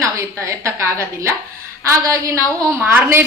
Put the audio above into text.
ನಾವು ಎತ್ತಕ್ಕಾಗೋದಿಲ್ಲ. ಹಾಗಾಗಿ ನಾವು ಮಾರನೇ.